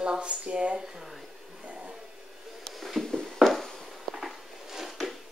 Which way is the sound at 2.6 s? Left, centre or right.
Centre.